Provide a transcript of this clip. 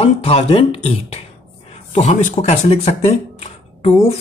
1008। तो हम इसको कैसे लिख सकते हैं? 2।